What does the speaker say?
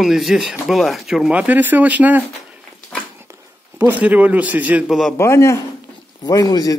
Здесь была тюрьма пересылочная. После революции здесь была баня. В войну здесь